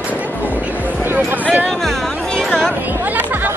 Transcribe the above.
Kaya nga, ang hirap. Wala sa.